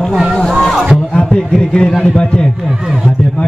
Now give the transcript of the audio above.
Kalau apik kiri-kiri nani bace. Ada.